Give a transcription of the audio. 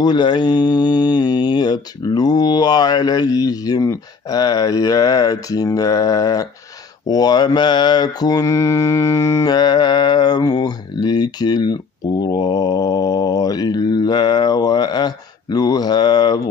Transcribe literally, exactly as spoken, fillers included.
يتلو عليهم آياتنا وما كنا مهلكي القرى إلا وأهلها.